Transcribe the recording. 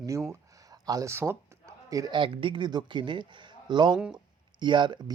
New আলেসঁত এর 1 degree দক্ষিণে long ইয়ার।